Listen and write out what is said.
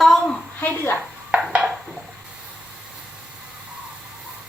ต้มให้เดือด